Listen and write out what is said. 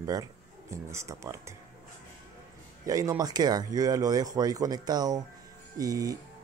Ver en esta parte. Y ahí nomás queda, yo ya lo dejo ahí conectado y